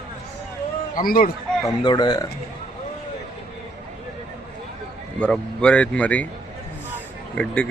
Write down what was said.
ಕಮ್ದೋಡ್. ಕಮ್ದೋಡ. ಬರೋಬ್ಬರ ಐತಿ ಮರಿ. ಗಡ್ಡಿ.